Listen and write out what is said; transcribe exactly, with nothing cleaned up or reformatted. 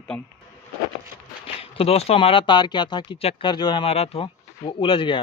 हूँ। तो दोस्तों हमारा तार क्या था कि चक्कर जो है हमारा तो वो उलझ गया।